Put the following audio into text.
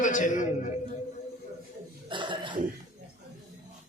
છે.